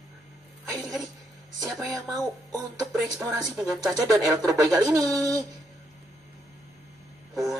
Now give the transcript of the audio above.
Ayo adik-adik, siapa yang mau untuk bereksplorasi dengan Caca dan Electroboy kali ini?